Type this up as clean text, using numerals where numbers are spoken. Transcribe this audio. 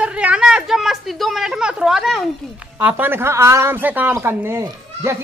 रहे ना, जब मस्ती 2 मिनट में उतरवा दें उनकी। अपन खा आराम से काम करने, जैसी।